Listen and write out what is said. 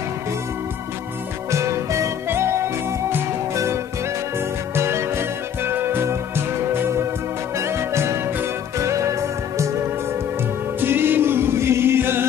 Tibu ia.